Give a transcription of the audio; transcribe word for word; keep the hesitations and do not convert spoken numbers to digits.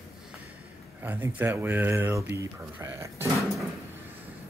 I think that will be perfect.